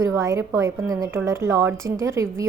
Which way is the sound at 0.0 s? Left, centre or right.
Centre.